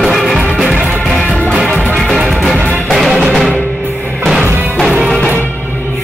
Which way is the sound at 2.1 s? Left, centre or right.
Centre.